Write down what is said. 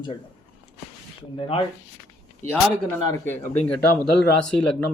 சொல்லிட்டோம். ஸோ இந்த நாள் யாருக்கு நல்லா இருக்குது அப்படின்னு கேட்டால், முதல் ராசி லக்னம்.